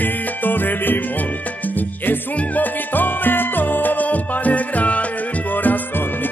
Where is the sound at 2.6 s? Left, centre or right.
Left.